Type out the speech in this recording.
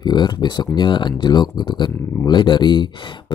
Viewer besoknya anjlok gitu kan, mulai dari.